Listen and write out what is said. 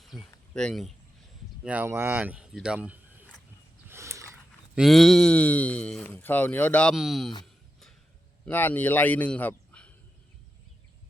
แปลงนี่ ยาวมานี่ สีดำ นี่ ข้าวเหนียวดำ งานนี้ไร่หนึ่งครับ